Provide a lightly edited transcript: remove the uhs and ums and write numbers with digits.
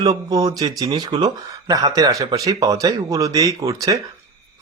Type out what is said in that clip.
লভ্য যে জিনিসগুলো মানে হাতের আশেপাশেই পাওয়া যায় ওগুলো দিয়েই করছে।